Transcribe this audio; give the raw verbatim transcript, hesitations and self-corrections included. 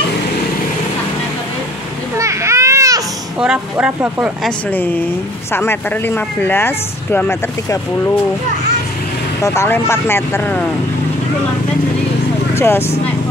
Ora ora bakul es le. Sak meter lima belas, dua meter tiga puluh. Totalnya empat meter. Jos.